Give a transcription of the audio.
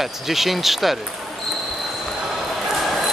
10-4.